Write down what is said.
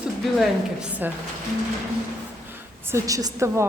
Тут біленьке все. Це чистова.